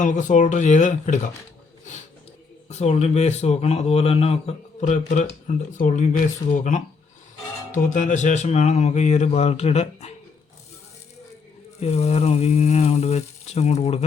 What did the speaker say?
നമുക്ക് സോൾഡർ ചെയ്ത് എടുക്കാം. Soldering paste തൂക്കണം. അതുപോലെ തന്നെ നമുക്ക് അപ്പുറം ഇപ്പുറം രണ്ട് സോൾഡറിങ് പേസ്റ്റ് തൂക്കണം. തൂത്തതിന്റെ ശേഷം വേണം നമുക്ക് ഈ ഒരു ബാറ്ററിയുടെ ഈ ഒരു വയർ നമുക്ക് ഇങ്ങനെ കൊണ്ട് വെച്ച് അങ്ങോട്ട് കൊടുക്കാം.